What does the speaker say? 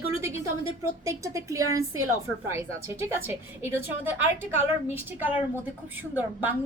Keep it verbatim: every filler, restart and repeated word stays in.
এগুলোতে কিন্তু আমাদের প্রত্যেকটাতে clearance sale offer price আছে, ঠিক আছে? এটা হচ্ছে আমাদের আরেকটা কালার, মিষ্টি কালারের মধ্যে খুব সুন্দর বাংলা।